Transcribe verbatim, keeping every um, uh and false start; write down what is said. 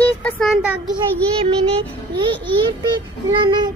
चीज़ पसंद आ गई है, ये मैंने ये ईद पे लाना है।